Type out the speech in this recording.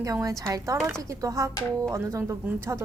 경우에 잘 떨어지기도 하고 어느 정도 뭉쳐도.